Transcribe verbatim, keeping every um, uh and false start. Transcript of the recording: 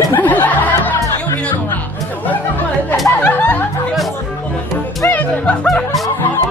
你又听得懂了。